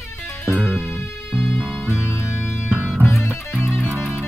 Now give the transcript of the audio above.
(no speech)